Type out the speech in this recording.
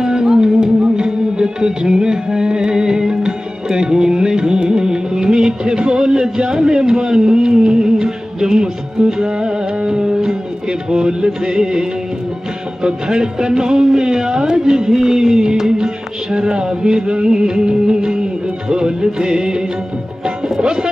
जो तुझ में है कहीं नहीं। तू मीठे बोल जाने मन, जो मुस्कुरा के बोल दे, तो धड़कनों में आज भी शराबी रंग घोल दे।